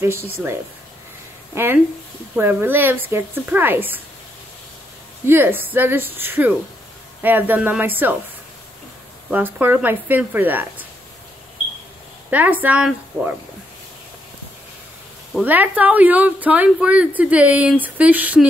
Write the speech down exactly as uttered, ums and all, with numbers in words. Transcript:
Fishes live. And whoever lives gets the prize. Yes, that is true. I have done that myself. Lost part of my fin for that. That sounds horrible. Well, that's all we have time for today in Fish News.